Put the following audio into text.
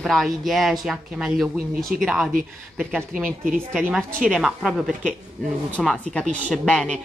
I 10, anche meglio 15 gradi, perché altrimenti rischia di marcire, ma proprio perché insomma si capisce bene.